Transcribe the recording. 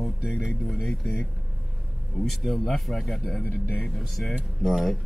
Own thing, they doing their thing. But we still Lefrak at the end of the day, you know what I'm saying? Right.